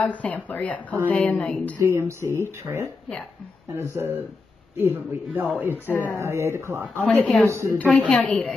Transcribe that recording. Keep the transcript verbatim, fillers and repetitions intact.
Sampler, yeah, called Day and Night. D M C thread. Yeah. And it's a even we no, it's uh, uh, eight o'clock. twenty count, twenty count eight.